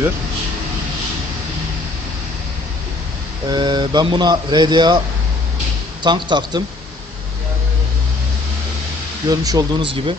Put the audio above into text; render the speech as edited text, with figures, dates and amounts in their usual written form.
Ben buna RDA tank taktım. Görmüş olduğunuz gibi.